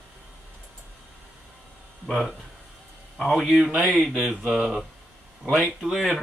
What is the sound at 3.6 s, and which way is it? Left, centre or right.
Speech, right.